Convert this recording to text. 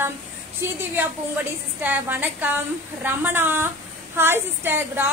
Sridivya Poongodi sister வணக்கம். Ramana hi sister, good.